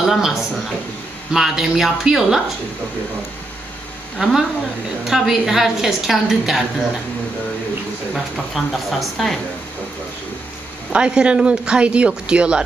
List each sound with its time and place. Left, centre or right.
0.0 s a woman's voice: centre
4.2 s a woman's voice: centre
8.1 s a woman's voice: centre
10.9 s speech: centre